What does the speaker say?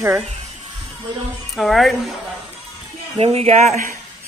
Her. All right. Then we got